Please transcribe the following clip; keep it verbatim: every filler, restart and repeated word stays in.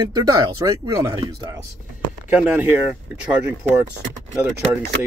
They're dials, right? We all know how to use dials. Come down here, your charging ports, another charging station.